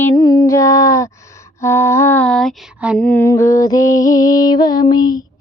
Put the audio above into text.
என்றாய் அன்பு தெய்வமே.